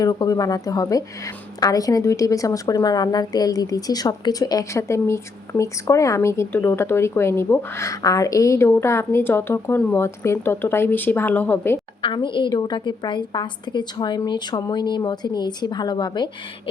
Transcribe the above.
এরকমই বানাতে হবে। আর এখানে 2 টেবিল চামচ পরিমাণ রান্নার তেল দিয়ে দিচ্ছি। সব কিছু একসাথে মিক্স করে আমি কিন্তু ডোটা তৈরি করে নিব। আর এই ডোটা আপনি যতক্ষণ মথবেন ততটাই বেশি ভালো হবে। আমি এই ডোটাকে প্রায় 5 থেকে 6 মিনিট সময় নিয়ে মথে নিয়েছি ভালোভাবে।